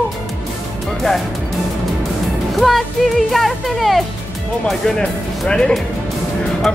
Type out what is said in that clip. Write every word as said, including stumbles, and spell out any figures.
Okay. Come on, Stevie, you gotta finish. Oh my goodness. Ready? I'm